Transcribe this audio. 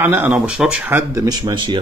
أنا ما بشربش حد مش ماشية.